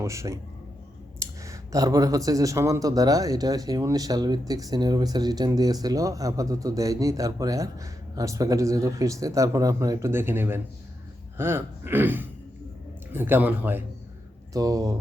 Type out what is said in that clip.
অবশ্যই। তারপরে হচ্ছে যে সমান্তর দ্বারা, এটা সেই 19 সাল ভিত্তিক senior officer written দিয়েছিল, আপাতত দেয়নি। তারপরে আর আর্টস ফ্যাকাল্টি যেহেতু ফিরছে, তারপরে আপনারা একটু দেখে নেবেন, হ্যাঁ, কেমন হয়। তো।